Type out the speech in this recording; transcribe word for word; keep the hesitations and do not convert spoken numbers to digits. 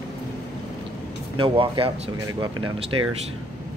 No walkout, so we gotta go up and down the stairs.